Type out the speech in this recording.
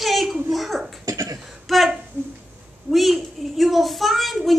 Take work. But you will find when